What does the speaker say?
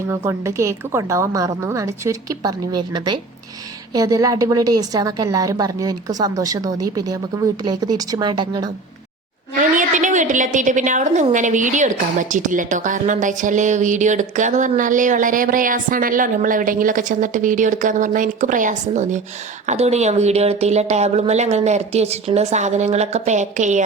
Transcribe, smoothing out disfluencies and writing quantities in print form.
കൊണ്ട് കേക്ക് കൊണ്ടുപോകാൻ മറന്നു എന്നാണ് ചുരുക്കി പറഞ്ഞു വരുന്നത്. ഏതെല്ലാം അടിപൊളി ടേസ്റ്റാന്നൊക്കെ എല്ലാവരും പറഞ്ഞു. എനിക്ക് സന്തോഷം തോന്നി. പിന്നെ നമുക്ക് വീട്ടിലേക്ക് തിരിച്ചു മടങ്ങണം. അനിയത്തിന്റെ വീട്ടിലെത്തിയിട്ട് പിന്നെ അവിടെ നിന്ന് ഇങ്ങനെ വീഡിയോ എടുക്കാൻ പറ്റിയിട്ടില്ല കേട്ടോ. കാരണം എന്താ വെച്ചാൽ വീഡിയോ എടുക്കുക എന്ന് പറഞ്ഞാൽ വളരെ പ്രയാസമാണല്ലോ. നമ്മൾ എവിടെയെങ്കിലുമൊക്കെ ചെന്നിട്ട് വീഡിയോ എടുക്കുക എന്ന് പറഞ്ഞാൽ എനിക്ക് പ്രയാസം തോന്നി. അതുകൊണ്ട് ഞാൻ വീഡിയോ എടുത്തില്ല. ടേബിൾ മേലെ അങ്ങനെ നിരത്തി വെച്ചിട്ടുണ്ട്. സാധനങ്ങളൊക്കെ പാക്ക് ചെയ്യുക.